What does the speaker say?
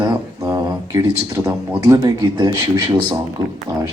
ಕೆಡಿ ಚಿತ್ರದ ಮೊದಲನೇ ಗೀತೆ ಶಿವ ಶಿವ ಸಾಂಗು.